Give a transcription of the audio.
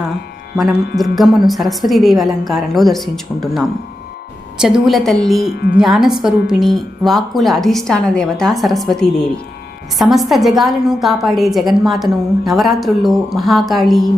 మనం దుర్గమ్మను సరస్వతీదేవి అలంకారంలో దర్శించుకుంటున్నాం. చదువుల తల్లి, జ్ఞానస్వరూపిణి, వాక్కుల అధిష్టాన దేవత సరస్వతీదేవి. సమస్త జగాలను కాపాడే జగన్మాతను నవరాత్రుల్లో మహాకాళి,